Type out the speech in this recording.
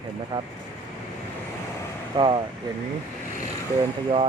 เห็นไหมครับ ก็เห็น เดินทยอ